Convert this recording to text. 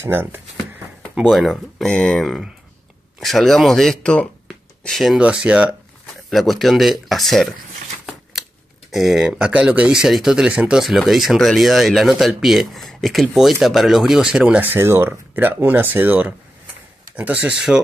Fascinante. Bueno, salgamos de esto yendo hacia la cuestión de hacer. Acá lo que dice Aristóteles entonces, lo que dice en realidad en la nota al pie, es que el poeta para los griegos era un hacedor, era un hacedor. Entonces yo